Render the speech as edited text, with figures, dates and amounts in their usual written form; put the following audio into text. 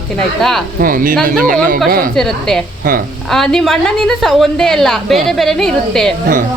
ಆಯ್ತಾ? ನಂದು ನೀನು ನಿಮ್ಮ ಅಣ್ಣ ಒಬ್ಬ? ಓನ್ ಕ್ವಶನ್ಸ್ ಇರುತ್ತೆ. ನಿಮ್ಮ ಅಣ್ಣ ನೀನು ಸಹ ಒಂದೇ ಅಲ್ಲ, ಬೇರೆ ಬೇರೆನೇ ಇರುತ್ತೆ.